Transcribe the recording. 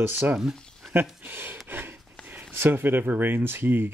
The sun. So if it ever rains, he